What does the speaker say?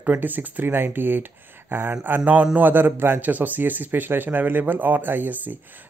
26,398, and no other branches of CSE specialization available or ISC.